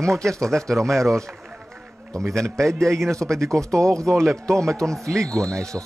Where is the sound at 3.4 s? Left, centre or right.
Right.